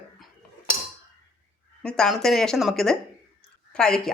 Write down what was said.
ഇനി തണുത്തതിന് ശേഷം നമുക്കിത് കഴിക്കാം.